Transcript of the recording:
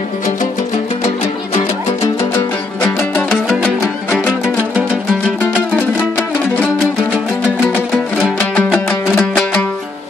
(no speech)